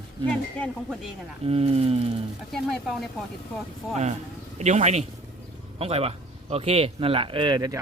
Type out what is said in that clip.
แค้นของเพิ่นเองนั่นล่ะ อืม เอาแค้นไม่เป่าในพอติดคอติดฟอดนะ เดี๋ยวของไผ่นี่ ของไผ่ปะโอเค นั่นแหละเออเดี๋ยวจะ